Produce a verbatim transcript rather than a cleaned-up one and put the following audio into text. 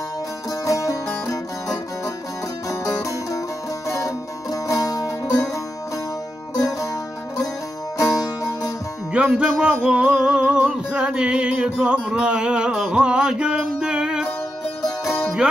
Gömdüm oğul seni toprağa gömdüm.